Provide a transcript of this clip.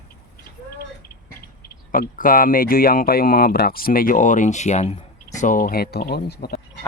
Pagka medyo young pa yung mga bracts, medyo orange yan. So, heto, orange ba?